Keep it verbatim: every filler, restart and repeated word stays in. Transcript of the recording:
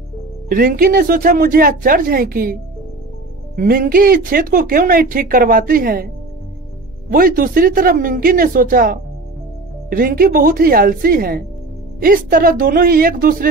रिंकी ने सोचा, मुझे आश्चर्य है कि मिंकी इस छेद को क्यों नहीं ठीक करवाती है। वही दूसरी तरफ मिंकी ने सोचा, रिंकी बहुत ही आलसी है। इस तरह दोनों ही एक दूसरे।